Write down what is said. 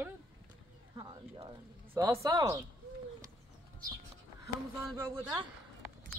ها بیارم. ساسان. همون زانه بوده.